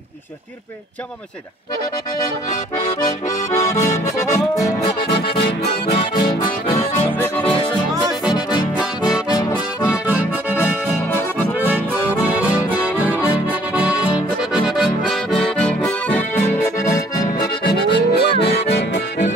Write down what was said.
Y su estirpe chamamecera. Los dejo con eso nomás.